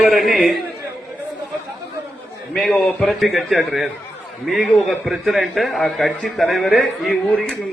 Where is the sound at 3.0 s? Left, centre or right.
Centre.